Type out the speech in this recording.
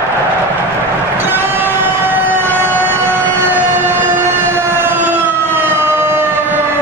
(no speech)